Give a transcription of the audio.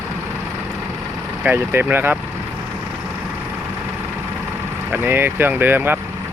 ใกล้จะเต็มแล้วครับ อันนี้เครื่องเดิมครับ